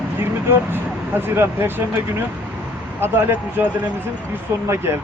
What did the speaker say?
24 Haziran Perşembe günü adalet mücadelemizin bir sonuna geldik.